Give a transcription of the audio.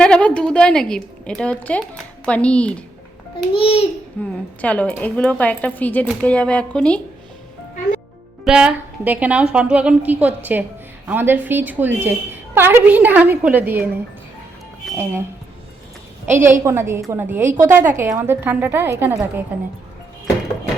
আবার দুধ হয় নাকি? এটা হচ্ছে পনির। চলো এগুলো কয়েকটা ফ্রিজে ঢুকে যাবে এক্ষুনি। দেখে নাও সন্টু এখন কি করছে, আমাদের ফ্রিজ খুলছে। পারবি না, আমি খুলে দিয়ে নে। এই নে, এই যে এই কোনা দিয়ে, এই কোনা দিয়ে, এই কোথায় থাকে আমাদের ঠান্ডাটা? এখানে থাকে, এখানে।